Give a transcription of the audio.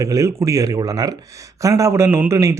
குடியேறியுள்ளனர். கனடாவுடன் ஒன்றிணைந்து.